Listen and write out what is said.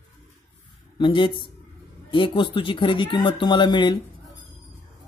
म्हणजेच एक वस्तूची खरेदी किंमत तुम्हाला मिळेल.